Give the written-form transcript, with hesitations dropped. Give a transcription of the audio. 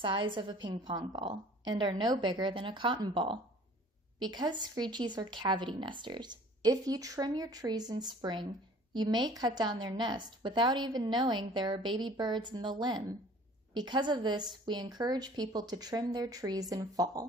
Size of a ping pong ball and are no bigger than a cotton ball. Because screechies are cavity nesters, if you trim your trees in spring, you may cut down their nest without even knowing there are baby birds in the limb. Because of this, we encourage people to trim their trees in fall.